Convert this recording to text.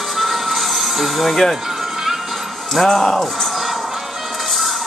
He's doing good. No!